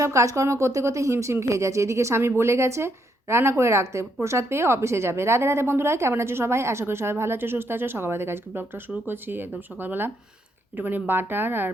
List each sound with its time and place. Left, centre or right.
0.0 s speech: right